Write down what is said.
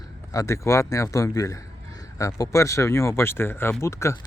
Адекватний автомобіль. По-перше, в нього, бачите, будка.